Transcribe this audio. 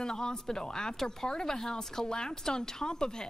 In the hospital after part of a house collapsed on top of him.